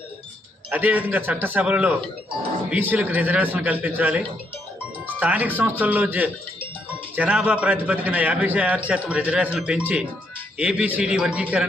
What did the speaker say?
అదేవిధంగా చట్టసభలలో బీసీలకు రిజర్వేషన్ కల్పించాలి. స్థానిక సంస్థల్లో జనాభా ప్రాతిపదికన 56% రిజర్వేషన్లు పెంచి ABCD వర్గీకరణ.